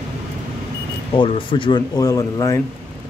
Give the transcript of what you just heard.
All the refrigerant oil on the line.